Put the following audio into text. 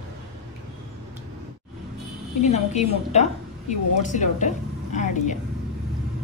ഇനി നമുക്ക് ഈ മുട്ട ഈ ഓട്സിലോട്ട് ആഡ് ചെയ്യാം.